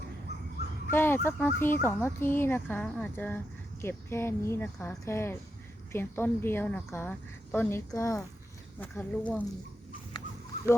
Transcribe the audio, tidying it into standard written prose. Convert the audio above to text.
แค่สักนาที2 นาทีนะคะ อาจจะเก็บแค่นี้นะคะ แค่เพียงต้นเดียวนะคะ ต้นนี้ก็ นะคะร่วง